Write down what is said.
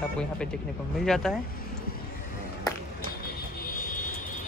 आपको यहाँ पे देखने को मिल जाता है।